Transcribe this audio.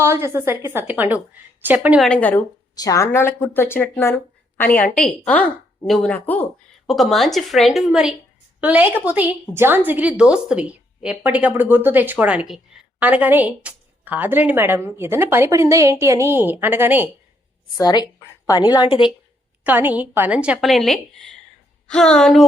Call చేసేసరికి సత్యపండు, చెప్పండి madam గారు, చాన్నాళ్ళకు గుర్తొచ్చినట్టున్నాను అని అంటే, నువ్వు నాకు ఒక మంచి ఫ్రెండ్వి మరి, లేకపోతే జాన్ జిగిరి దోస్తువి ఎప్పటికప్పుడు గుర్తు తెచ్చుకోవడానికి అనగానే, కాదులేండి మేడం, ఏదన్నా పని పడిందా ఏంటి అని అనగానే, సరే పని లాంటిదే కానీ పనని చెప్పలేనులే, నువ్వు.